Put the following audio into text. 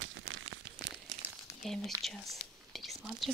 Я его сейчас пересматриваю.